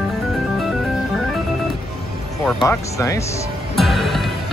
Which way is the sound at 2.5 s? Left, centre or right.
Centre.